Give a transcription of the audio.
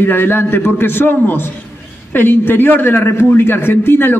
Adelante, porque somos el interior de la República Argentina. Lo